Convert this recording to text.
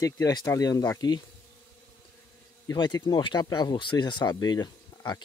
Ter que tirar esse italiano daqui. E vai ter que mostrar pra vocês essa abelha aqui.